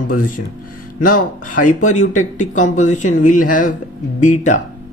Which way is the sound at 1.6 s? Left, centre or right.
Left.